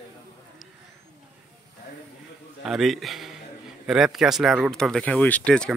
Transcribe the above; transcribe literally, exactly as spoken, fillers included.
ଆରି ରେତ୍କେ ଆସିଲେ ଆର୍ ଗୋଟେ ଥର ଦେଖେଇବୁ ଷ୍ଟେଜ୍।